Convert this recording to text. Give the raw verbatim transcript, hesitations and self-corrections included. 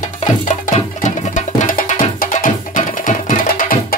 (no speech)